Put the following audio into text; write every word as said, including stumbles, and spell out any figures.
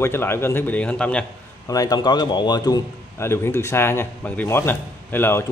Quay trở lại kênh thiết bị điện Thanh Tâm nha. Hôm nay Tâm có cái bộ chuông điều khiển từ xa nha, bằng remote nè. Đây là chuông.